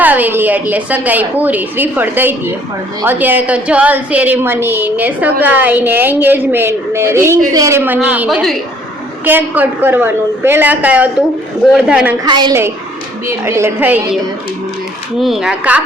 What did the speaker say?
આવેલી એટલે સગાઈ પૂરી, શ્રીફળ દઈ દે. અત્યારે તો જલ સેરેમની ને સગાઈ ને એંગેજમેન્ટ ને રિંગ સેરેમની ને કેક કટ કરવાનું. પેલા કાંઈ હતું? ગોળધાણા ખાઈ લઈ એટલે થઈ ગયું. આ.